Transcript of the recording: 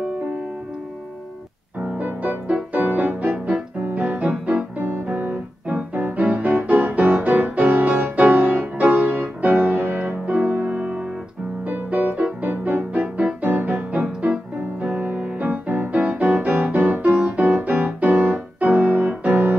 (no speech)